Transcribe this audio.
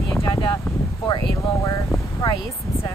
The agenda for a lower price instead.